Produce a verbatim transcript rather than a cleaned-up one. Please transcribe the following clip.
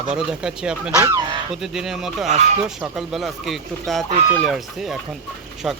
আবারও দেখাচ্ছি আপনাদের প্রতিদিনের মতো আজকেও সকালবেলা, আজকে একটু তাড়াতাড়ি চলে আসছে। এখন সকাল।